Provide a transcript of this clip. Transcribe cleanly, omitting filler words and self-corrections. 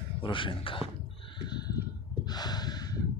Порошенка.